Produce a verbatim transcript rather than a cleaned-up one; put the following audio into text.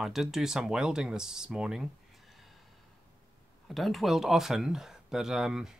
I did do some welding this morning. I don't weld often, but um,